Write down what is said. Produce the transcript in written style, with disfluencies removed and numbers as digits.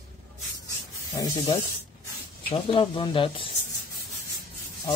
Can you see that? So after I've done that,